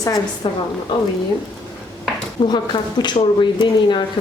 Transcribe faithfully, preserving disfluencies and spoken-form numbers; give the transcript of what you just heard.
Servis tabağıma alayım. Muhakkak bu çorbayı deneyin arkadaşlar.